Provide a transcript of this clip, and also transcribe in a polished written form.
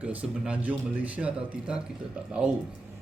Ke Semenanjung Malaysia atau tidak, kita tak tahu.